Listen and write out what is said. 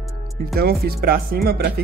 Então eu fiz para cima para